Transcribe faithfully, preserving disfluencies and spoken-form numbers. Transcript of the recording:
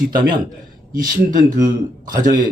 있다면 이 힘든 그 과정에.